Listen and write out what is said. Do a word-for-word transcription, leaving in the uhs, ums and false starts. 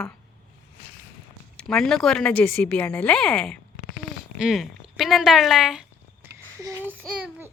മണ്ണ് കോരണ J C B ആണല്ലേ? ഉം. പിന്നെന്താ ഉള്ളേ?